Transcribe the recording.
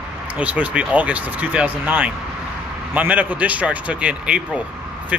It was supposed to be August of 2009. My medical discharge took in April